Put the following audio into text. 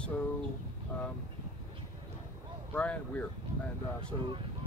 Also Brian Weir. And so